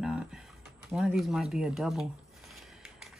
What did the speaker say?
Not. One of these might be a double.